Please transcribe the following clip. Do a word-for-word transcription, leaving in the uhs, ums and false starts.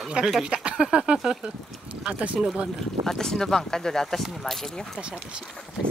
来た来た来た。私の番だ。私の番か。どれ、私にもあげるよ。私私。